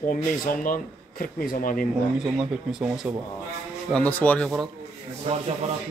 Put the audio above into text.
10 ming so'mdan 40 ming so'mga deyin bor. 10 ming so'mdan 40 ming so'mgacha bor. Bu yoqda сварка apparat. Сварка apparat.